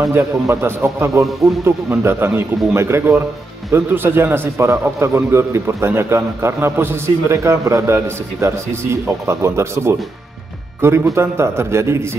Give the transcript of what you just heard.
Memanjat pembatas oktagon untuk mendatangi kubu McGregor. Tentu saja nasib para Octagon Girl dipertanyakan karena posisi mereka berada di sekitar sisi oktagon tersebut. Keributan tak terjadi di